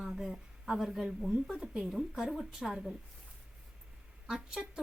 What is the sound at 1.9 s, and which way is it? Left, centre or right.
A woman's voice, centre.